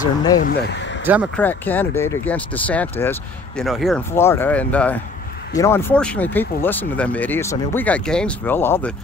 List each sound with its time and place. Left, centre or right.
0.4 s speech: left
1.0 s speech: centre
1.4 s speech: centre